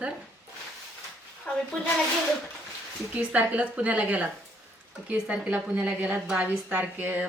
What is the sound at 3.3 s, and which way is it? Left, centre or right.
A woman's voice, centre.